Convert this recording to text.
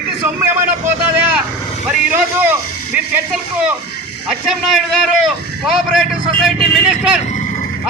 సొమ్ము ఏమైనా పోతుందా? మరి ఈరోజు మీరు చర్చలకు అచ్చెన్నాయుడు గారు, cooperative society minister.